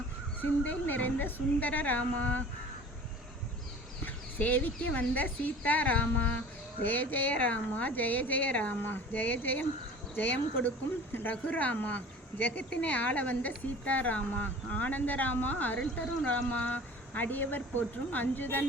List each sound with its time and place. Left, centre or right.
0.7 s speech: left
4.0 s speech: left